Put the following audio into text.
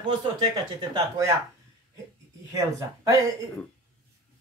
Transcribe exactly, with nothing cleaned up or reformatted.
Posao, čekat će te ta tvoja Helza. Pa je,